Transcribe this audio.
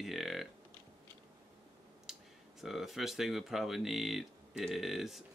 Here. So the first thing we'll probably need is